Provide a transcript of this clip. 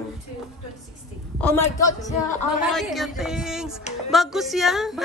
Oh my God, yeah, I like your things. Bagus ya.